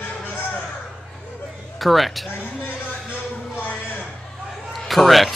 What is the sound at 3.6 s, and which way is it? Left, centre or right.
Music, left.